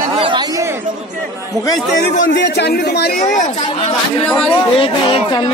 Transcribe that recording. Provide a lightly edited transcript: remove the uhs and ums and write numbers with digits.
मुकेश तेरी कौन सी है? चांदनी तुम्हारी है? एक चांदनी।